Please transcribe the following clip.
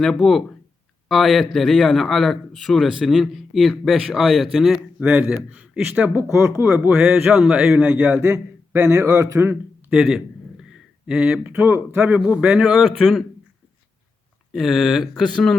Bu ayetleri, yani Alak suresinin ilk 5 ayetini verdi. İşte bu korku ve bu heyecanla evine geldi. Beni örtün dedi. Tabi bu beni örtün kısmında.